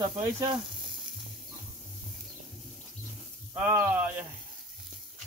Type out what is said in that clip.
Pe aici. Ai, ai.